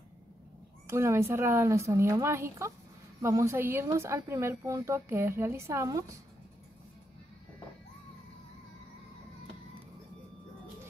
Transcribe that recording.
Una vez cerrada nuestro anillo mágico, vamos a irnos al primer punto que realizamos.